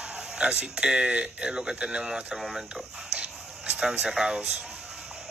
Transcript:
Así que es lo que tenemos hasta el momento. Están cerrados.